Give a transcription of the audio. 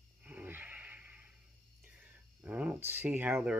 I don't see how there